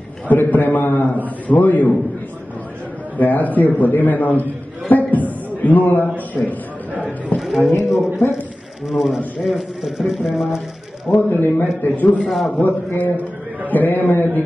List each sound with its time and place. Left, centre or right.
0.3 s a man's voice: left
3.2 s a man's voice: left
7.3 s a sound: centre
8.2 s a man's voice: left
8.9 s speech: centre
11.1 s a man's voice: left
12.2 s speech: centre
12.5 s a man's voice: left